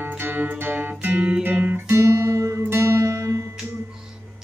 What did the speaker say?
2 and 3 and 4, 1 2.